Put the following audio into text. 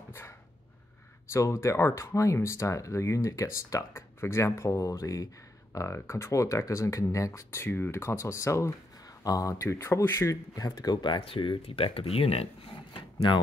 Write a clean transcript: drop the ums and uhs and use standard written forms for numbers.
So there are times that the unit gets stuck. For example, the controller deck doesn't connect to the console itself. To troubleshoot, you have to go back to the back of the unit. Now,